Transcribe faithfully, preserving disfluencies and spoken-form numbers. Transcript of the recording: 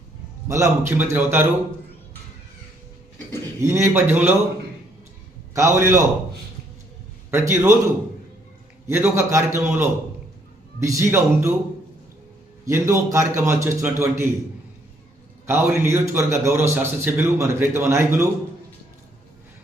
మళ్ళా ముఖ్యమంత్రి అవుతారు. ఈ నేపథ్యంలో కావలిలో ప్రతిరోజు ఏదో ఒక కార్యక్రమంలో బిజీగా ఉంటూ ఎన్నో కార్యక్రమాలు చేస్తున్నటువంటి కావలి నియోజకవర్గ గౌరవ శాసనసభ్యులు, మన ప్రియతమ నాయకులు.